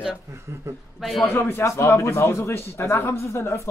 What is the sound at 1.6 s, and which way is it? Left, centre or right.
A man's voice, left.